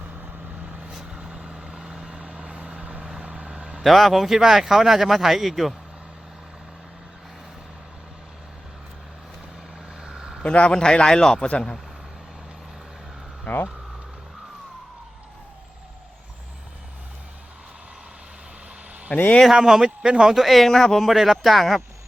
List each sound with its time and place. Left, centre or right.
0.2 s vehicle: right
0.9 s vehicle: centre
3.8 s speech: centre
10.0 s vehicle: centre
10.4 s a man's voice: left
11.4 s a man's voice: left
13.5 s speech: left
19.1 s speech: left
19.6 s speech: centre
20.3 s speech: centre
21.0 s speech: centre